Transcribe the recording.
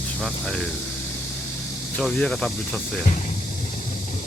그렇지만 아유, 저 위에가 다 묻혔어요.